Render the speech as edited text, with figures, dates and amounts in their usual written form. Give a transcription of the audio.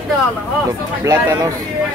Los plátanos.